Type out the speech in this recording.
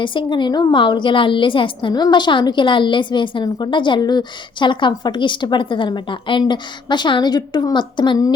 ఇంకా నేను మామూలుగా ఇలా అల్లేసేస్తాను. మా షానుకి ఇలా అల్లేసి వేసాను అనుకుంటే ఆ జల్లు చాలా కంఫర్ట్గా ఇష్టపడుతుంది అనమాట. అండ్ మా షాను జుట్టు మొత్తం అన్ని.